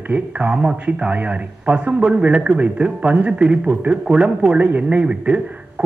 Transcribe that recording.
காமாட்சி தாயாரே. பசும்பொன் விளக்கு வைத்து பஞ்சு திரி போட்டு குளம் போல எண்ணெய் விட்டு.